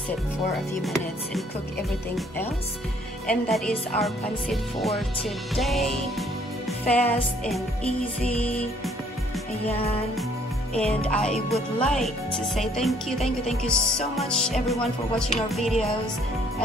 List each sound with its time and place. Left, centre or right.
0.8 s speech: centre
9.7 s music: centre
10.7 s speech: centre